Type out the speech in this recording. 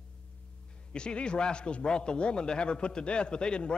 You see, these rascals brought the woman to have her put to death, but they didn't bring